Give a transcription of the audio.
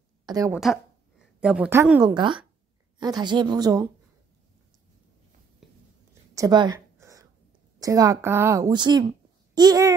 아, 내가 못하는 건가? 아, 다시 해보죠. 제발. 제가 아까 51.